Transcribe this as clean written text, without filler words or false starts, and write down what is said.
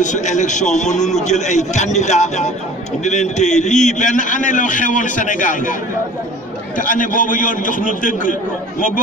Su élection mënuñu jël ay candidat di leen téye. Lii benn année la xewoon Sénégal, te année boobu yoon jox nu dëgg ma.